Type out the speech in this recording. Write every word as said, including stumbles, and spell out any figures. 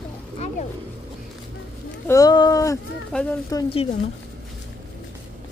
Ờ, cái đó tôi chi rồi nó.